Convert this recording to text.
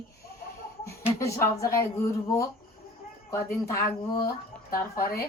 সব জায়গায় ঘুরবো, কদিন থাকবো, তারপরে।